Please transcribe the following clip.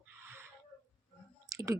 একটু।